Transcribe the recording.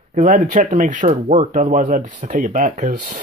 Because I had to check to make sure it worked, otherwise I had to take it back because